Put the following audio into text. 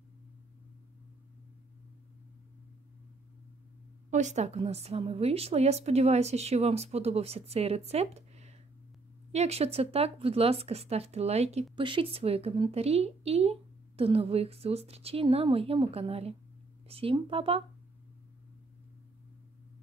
Ось так у нас з вами вийшло. Я сподіваюся, що вам сподобався цей рецепт. Якщо це так, будь ласка, ставте лайки, пишіть свої коментарі і до нових зустрічей на моєму каналі. Всім па-па!